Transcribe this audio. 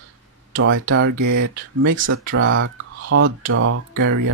Toy Target, Mixer truck, hot dog carrier.